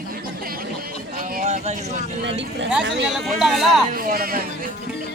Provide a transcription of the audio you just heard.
Ration கடையில கொடுத்தாங்களா?